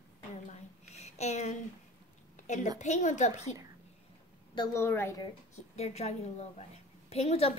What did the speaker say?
Never mind. And the penguin's up here. The lowrider. They're driving the lowrider. Penguin's up.